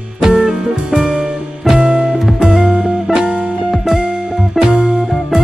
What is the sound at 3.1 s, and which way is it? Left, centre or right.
Music, centre.